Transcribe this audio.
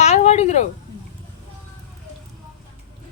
బాగా పడింది రో.